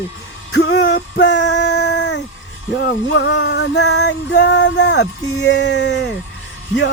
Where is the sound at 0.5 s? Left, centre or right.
Left.